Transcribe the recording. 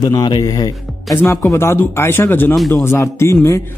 बना रहे हैं। इसमें आपको बता दूं, आयशा का जन्म 2003 में।